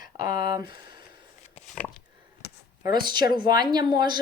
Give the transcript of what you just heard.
Розчарування може.